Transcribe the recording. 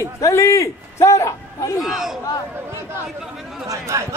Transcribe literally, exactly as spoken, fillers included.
Stai lì! Sara! Stai lì!